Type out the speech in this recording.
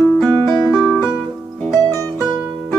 (no speech)